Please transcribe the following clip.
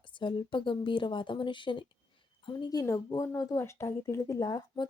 ಸ್ವಲ್ಪ ಗಂಭೀರವಾದ ಮನುಷ್ಯನೇ. ಅವನಿಗೆ ನಗು ಅನ್ನೋದು ಅಷ್ಟಾಗಿ ತಿಳಿದಿಲ್ಲ.